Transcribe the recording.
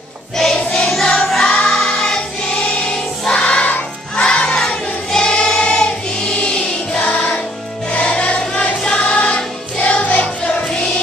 Facing the rising sun, a brand new day begun. Let us march on till victory.